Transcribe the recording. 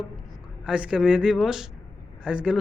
আজকে মে দিবস, আজকে।